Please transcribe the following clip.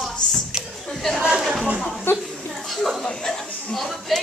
All the